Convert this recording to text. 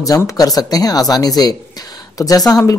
Jump कर सकते हैं आसानी से। तो जैसा हम